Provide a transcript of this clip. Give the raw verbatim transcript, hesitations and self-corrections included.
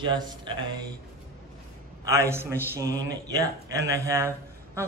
Just a ice machine. Yeah, and they have a